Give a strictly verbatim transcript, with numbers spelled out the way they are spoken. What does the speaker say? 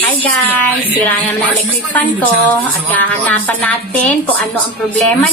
Hi guys! Sira naman ang electric fan ko at hahanapan natin kung ano ang problema.